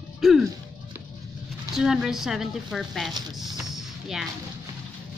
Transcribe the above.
274 pesos. Yan.